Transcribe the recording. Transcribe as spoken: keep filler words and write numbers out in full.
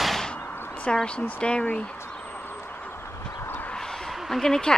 Saracens Dairy. I'm going to catch